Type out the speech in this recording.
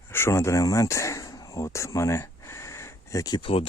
Що на даний момент? От в мене які плоди.